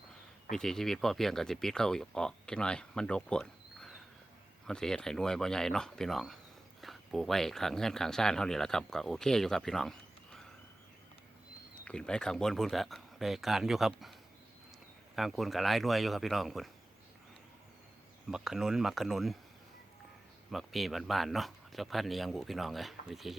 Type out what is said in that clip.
วิถีชีวิตพอเพียงก็สิปิดเข้าออกจักหน่อยมันดกโพด มันสิเฮ็ดให้หน่วยบ่ใหญ่เนาะพี่น้อง ปลูกไว้ข้างเฮือนข้างซ่านเฮานี่แหละครับก็โอเคอยู่ครับพี่น้อง ขึ้นไปข้างบนพุ่นก็ได้การอยู่ครับ ทางคุณก็หลายหน่วยอยู่ครับพี่น้องพุ่น บักขนุนบักขนุน บักมีบ้านๆเนาะเจ้าพันธุ์นี่ยังบุพี่น้องไงวิถี